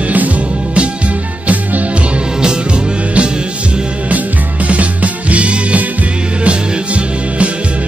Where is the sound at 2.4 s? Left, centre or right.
Centre.